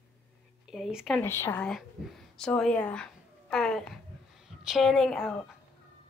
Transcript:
Yeah, he's kind of shy. So yeah, alright, Channing out.